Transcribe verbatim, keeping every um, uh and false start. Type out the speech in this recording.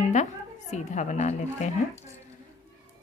फंदा सीधा बना लेते हैं।